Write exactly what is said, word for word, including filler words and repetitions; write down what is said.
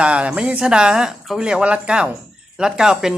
าไม่ใช่ชฎาฮะเขาเรียกว่ารัดเกล้ารัดเกล้าเป็น